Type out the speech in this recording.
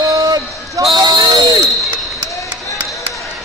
Time.